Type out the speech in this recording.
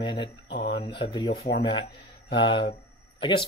It on a video format. I guess.